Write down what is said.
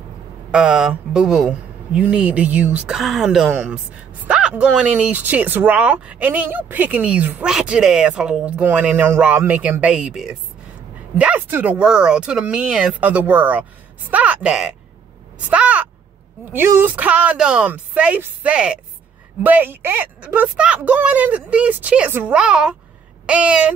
Boo-boo, you need to use condoms. Stop going in these chicks raw, and then you picking these ratchet assholes going in them raw making babies. That's to the world, to the men of the world. Stop that. Stop. Use condoms. Safe sex. But stop going in these chicks raw and